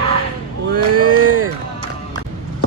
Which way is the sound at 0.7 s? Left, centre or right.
Right.